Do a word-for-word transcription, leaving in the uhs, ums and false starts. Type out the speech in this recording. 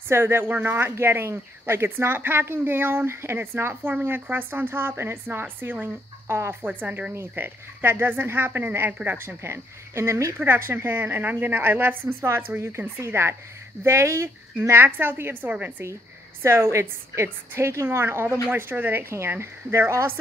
So that we're not getting, like, it's not packing down and it's not forming a crust on top and it's not sealing off what's underneath it. That doesn't happen in the egg production pen. In the meat production pen, and I'm gonna, I left some spots where you can see that, they max out the absorbency. So it's, it's taking on all the moisture that it can. They're also